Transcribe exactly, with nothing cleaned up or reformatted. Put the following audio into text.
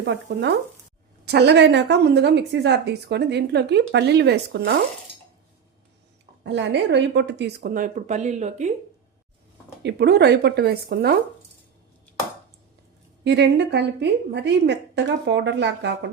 పట్టుకుందాం. చల్లగైనాక ముందుగా mixie jar తీసుకొని దీంట్లోకి పల్లీలు వేసుకుందాం. అలానే రొయ్య పొట్టు తీసుకుందాం. ఇప్పుడు పల్లీల్లోకి ఇప్పుడు రొయ్య పొట్టు వేసుకుందాం. ఈ రెండు కలిపి మరీ మెత్తగా పౌడర్ లాగా కాకుండా.